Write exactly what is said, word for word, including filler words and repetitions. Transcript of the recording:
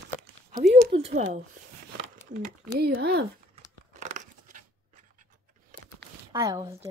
Have you opened twelve? Yeah, you have. I always do.